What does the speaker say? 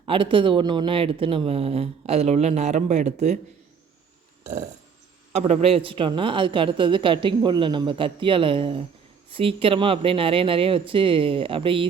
அடுத்தது ஒன்று ஒன்றா எடுத்து நம்ம அதில் உள்ள நரம்பை எடுத்து அப்படி அப்படியே வச்சுட்டோன்னா, அதுக்கு அடுத்தது கட்டிங் போர்டில் நம்ம கத்தியால் சீக்கிரமாக அப்படியே நிறைய நிறைய வச்சு அப்படியே.